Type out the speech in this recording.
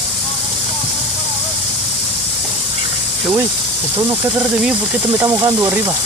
Güey, está uno acá atrás de mí, ¿por qué te me está mojando arriba?